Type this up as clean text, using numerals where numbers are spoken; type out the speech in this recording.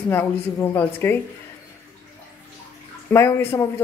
Na ulicy Grunwaldzkiej. Mają niesamowitą